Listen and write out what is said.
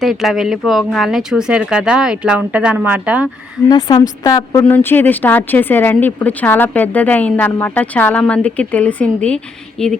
ఇట్లా వెళ్ళిపోగానే చూసారు కదా, ఇట్లా ఉంటది అనమాట. చిన్న సంస్థ అప్పటి నుంచి ఇది స్టార్ట్ చేశారండి. ఇప్పుడు చాలా పెద్దది అయింది అనమాట. చాలా మందికి తెలిసింది ఇది.